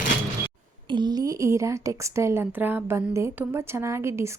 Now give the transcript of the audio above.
ಇಲ್ಲಿ ಹೀರಾ ಟೆಕ್ಸ್ಟೈಲ್ ಅಂತ ಬಂದೆ, ತುಂಬ ಚೆನ್ನಾಗಿ.